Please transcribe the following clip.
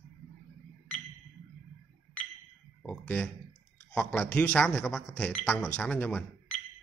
Ok. Hoặc là thiếu sáng thì các bác có thể tăng độ sáng lên cho mình.